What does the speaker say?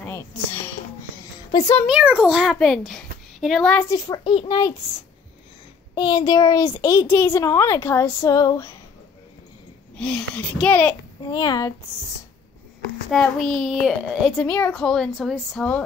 Night. But some miracle happened, and it lasted for 8 nights. And there is 8 days in Hanukkah, so if you get it, yeah, it's a miracle, and so we